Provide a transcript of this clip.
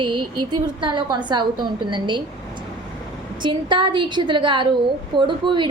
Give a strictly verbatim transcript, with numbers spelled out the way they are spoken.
ఇతివృత్తంలో కొనసాగుతూ ఉంటుందండి. చింతా దీక్షితులు గారు పొడుపు.